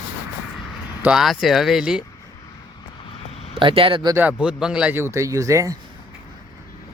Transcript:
તો આ છે હવેલી. અત્યારે જ બધું આ ભૂત બંગલા જેવું થઈ ગયું છે.